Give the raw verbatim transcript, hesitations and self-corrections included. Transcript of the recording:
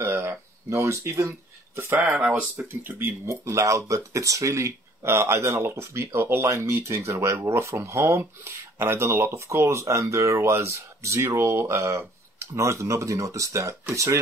uh, noise. Even the fan, I was expecting to be loud, but it's really, uh, I done a lot of me- uh, online meetings and I work from home, and I done a lot of calls, and there was zero uh, noise. Nobody noticed that. It's really